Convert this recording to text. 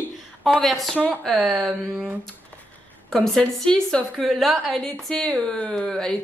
En version comme celle-ci, sauf que là elle était